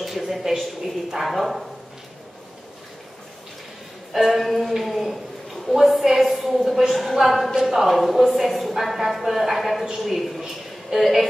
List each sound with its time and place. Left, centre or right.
0.0 s a man's voice: centre
4.1 s a woman's voice: centre